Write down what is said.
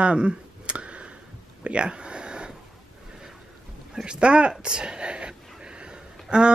But yeah, there's that.